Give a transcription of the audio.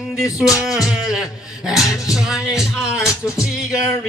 This world and trying hard to figure.